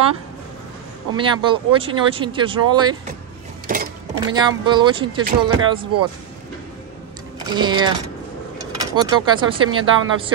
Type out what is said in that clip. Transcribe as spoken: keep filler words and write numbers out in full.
У меня был очень-очень тяжелый, у меня был очень тяжелый развод. И вот только совсем недавно все.